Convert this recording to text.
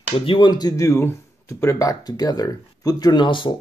What you want to do to put it back together, put your nozzle